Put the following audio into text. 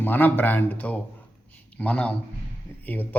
మన బ్రాండ్తో మనం ఈ ఉత్పత్తి.